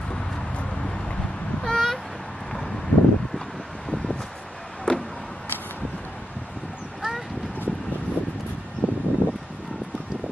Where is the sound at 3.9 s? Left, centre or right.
Centre.